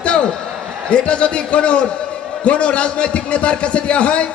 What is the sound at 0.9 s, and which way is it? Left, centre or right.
A man's voice, left.